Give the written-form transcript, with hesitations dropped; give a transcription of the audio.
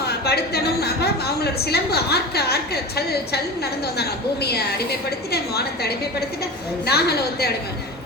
படுத்தணும். அவங்களோட சிலம்பு ஆர்க்க ஆர்க்க சல் சல் நடந்து வந்தாங்க. பூமியை அடிமைப்படுத்திட்டேன், வானத்தை அடிமைப்படுத்திட்டேன், நாகலோகத்தை அடிமை.